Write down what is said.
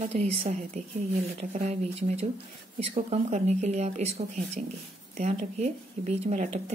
जो हिस्सा है देखिए ये लटक रहा है बीच में, जो इसको कम करने के लिए आप इसको खींचेंगे। ध्यान रखिए ये बीच में लटकते।